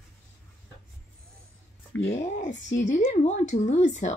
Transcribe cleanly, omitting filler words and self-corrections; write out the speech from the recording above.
Yes, she didn't want to lose her